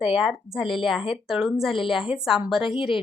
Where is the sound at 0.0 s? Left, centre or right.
Centre.